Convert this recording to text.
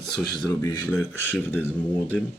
Coś zrobię źle, krzywdę z młodym.